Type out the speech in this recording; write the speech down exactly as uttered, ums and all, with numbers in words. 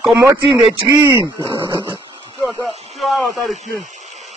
Comot in the tree. See water, see how water dey clean.